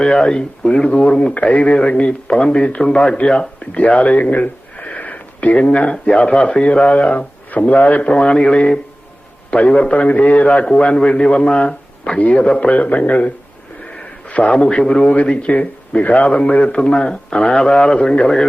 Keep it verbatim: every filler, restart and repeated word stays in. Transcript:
ായി വീടുതോറും കയറിയിറങ്ങി പണം പിരിച്ചുണ്ടാക്കിയ വിദ്യാലയങ്ങൾ, തികഞ്ഞ യാഥാസ്ഥിതികരായ സമുദായ പ്രമാണികളെ പരിവർത്തന വിധേയരാക്കുവാൻ വേണ്ടി വന്ന ഭഗീരഥ പ്രയത്നങ്ങൾ, സാമൂഹ്യ പുരോഗതിക്ക് വിഘാതം വരുത്തുന്ന അനാചാര ശൃംഖലകൾ.